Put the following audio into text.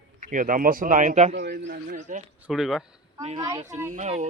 ఇక దమ్మొస్తుంది ఇంత చూడు ఇగో. నేను చిన్న.